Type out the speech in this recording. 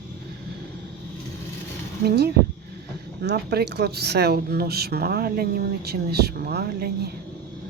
Мені, наприклад, все одно, шмаляні вони чи не шмаляні.